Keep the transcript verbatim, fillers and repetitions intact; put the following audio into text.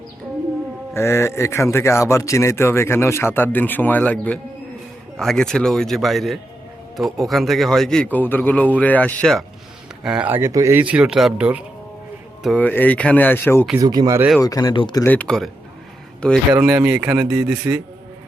এ, এখান থেকে আবার চিনাইতে হবে, এখানেও সাত আট দিন সময় লাগবে। আগে ছিল ওই যে বাইরে, তো ওখান থেকে হয় কি কবুতরগুলো উড়ে আসা, আগে তো এই ছিল ট্র্যাপডোর, তো এইখানে আসা উকি ঝুঁকি মারে, ওইখানে ঢুকতে লেট করে, তো এই কারণে আমি এখানে দিয়ে দিছি।